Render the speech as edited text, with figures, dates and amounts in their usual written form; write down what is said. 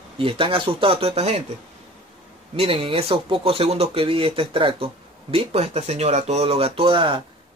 Y están asustados toda esta gente. Miren, en esos pocos segundos que vi este extracto, vi pues a esta señora todóloga toda.